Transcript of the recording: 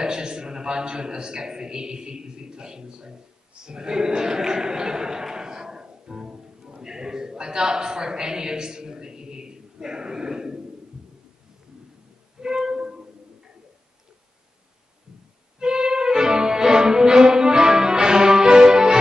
Bitch is throwing a banjo into a skip fae 80 feet withoot touching the sides. Adapt for any instrument that you hate.